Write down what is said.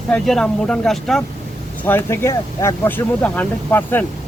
সাইজের রামবুটান গাছটা 6 থেকে 1 বছরের মধ্যে 100%